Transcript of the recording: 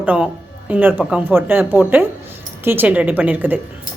இன்னொரு பக்கம் போட்டு கீச்சைன் ரெடி பண்ணியிருக்குது.